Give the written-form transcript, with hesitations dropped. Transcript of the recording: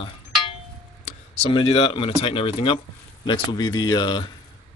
So I'm going to do that. I'm going to tighten everything up. Next will be the